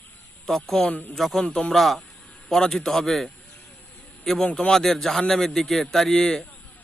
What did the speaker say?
তখন যখন তোমরা পরাজিত হবে এবং তোমাদের জাহান্নামের দিকে তাড়িয়ে।